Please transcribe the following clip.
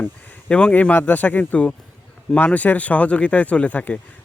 এবং এই মাদ্রাসা কিন্তু মানুষের সহযোগিতায় চলে থাকে।